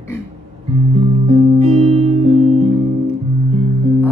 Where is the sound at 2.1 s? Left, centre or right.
Centre.